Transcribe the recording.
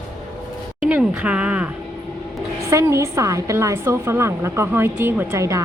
ที่หนึ่งค่ะ เส้นนี้สายเป็นลายโซ่ฝรั่งแล้วก็ห้อยจี้หัวใจดาว